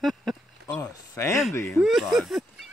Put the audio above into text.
Oh, sandy inside.